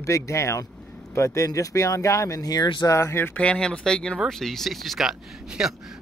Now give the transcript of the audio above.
Big town. But then just beyond Guymon, here's Panhandle State University. You see, it's just got, you know,